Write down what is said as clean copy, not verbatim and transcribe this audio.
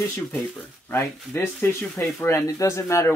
Tissue paper, right? This tissue paper, and it doesn't matter